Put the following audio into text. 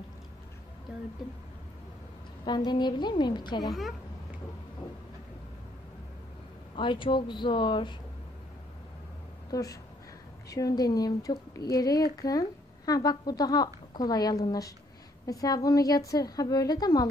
Gördüm. Ben deneyebilir miyim bir kere? Ay çok zor. Dur. Şunu deneyeyim. Çok yere yakın. Ha bak, bu daha kolay alınır. Mesela bunu yatır. Ha böyle de mi?